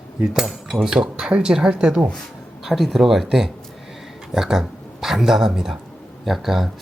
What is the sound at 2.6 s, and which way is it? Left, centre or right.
Speech, centre.